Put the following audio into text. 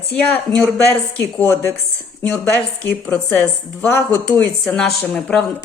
Стаття Нюрнберзький кодекс, Нюрнберзький процес 2 готується нашими